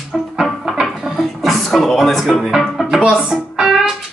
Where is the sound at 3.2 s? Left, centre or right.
Centre.